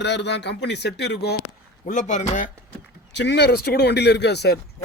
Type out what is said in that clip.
Rare தான். Company set இருக்கும். உள்ளே பாருங்கள், சின்ன ரஸ்ட் கூட வண்டியில் இருக்காது சார்.